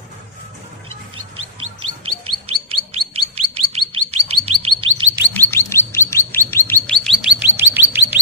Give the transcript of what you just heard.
(no speech)